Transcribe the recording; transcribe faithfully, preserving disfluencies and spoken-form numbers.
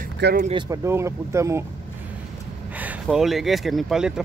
Karon guys, padung na punta mo. Pauli guys, kay nipalit ra.